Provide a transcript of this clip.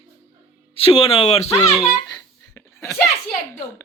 শুভ নববর্ষ। শেষই একদম।